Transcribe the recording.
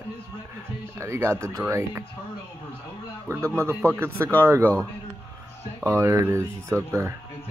And he got the drink. Where'd the motherfucking cigar go? Oh, there it is. It's up there.